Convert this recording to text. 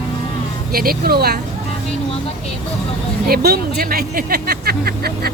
อย่าได้กลัว ถ้าไม่นัวก็เทบึ้มลงเลย เทบึ้มใช่ไหม